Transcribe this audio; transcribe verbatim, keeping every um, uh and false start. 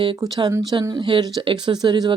खूप छान छान हेअर एक्सेसरीज.